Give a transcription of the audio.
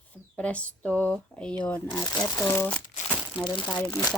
Presto. Ayun. At eto, meron tayong isa.